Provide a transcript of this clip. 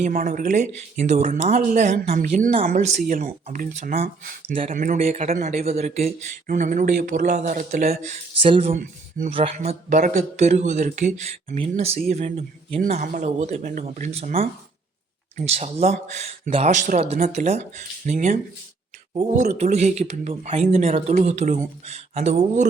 மாணவர்களே, இந்த ஒரு நாளில் நாம் என்ன அமல் செய்யணும் அப்படின்னு சொன்னால், இந்த நம்மளுடைய கடன் அடைவதற்கு, இன்னும் நம்மளுடைய பொருளாதாரத்தில் செல்வம், இன்னும் ரஹ்மத் பரக்கத் பெருகுவதற்கு நம்ம என்ன செய்ய வேண்டும், என்ன அமலை ஓத வேண்டும் அப்படின்னு சொன்னால், இன்ஷா அல்லாஹ் இந்த ஆஷுரா தினத்தில் நீங்கள் ஒவ்வொரு தொழுகைக்கு பின்பும் 5 நேர தொழுகை தொழுகும். அந்த ஒவ்வொரு